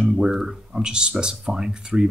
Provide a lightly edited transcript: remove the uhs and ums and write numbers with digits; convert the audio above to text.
Where I'm just specifying 3